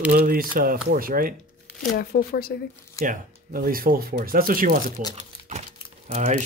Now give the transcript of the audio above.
Lilias Force, right? Yeah, full force, I think. Yeah, Lilias full force. That's what she wants to pull. All right,